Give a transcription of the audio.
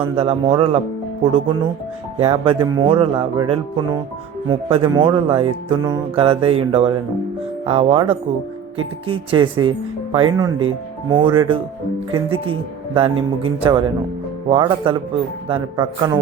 300 మూరల పొడుగును, 50 మూరల వెడల్పును, 30 మూరల ఎత్తును గలదై ఉండవలెను. ఆ ఓడకు కిటికీ చేసి పైనుండి మూరెడు క్రిందికి దాన్ని ముగించవలెను. ఓడ తలుపు దాని ప్రక్కన.